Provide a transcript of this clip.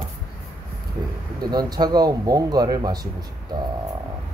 오케이. 근데 난 차가운 뭔가를 마시고 싶다.